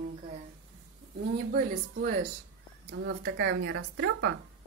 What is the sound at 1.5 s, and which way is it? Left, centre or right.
A woman's voice, right.